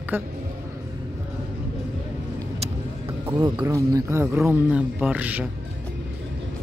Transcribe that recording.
Какая огромная баржа.